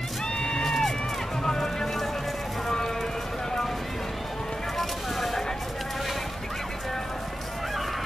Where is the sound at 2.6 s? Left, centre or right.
Centre.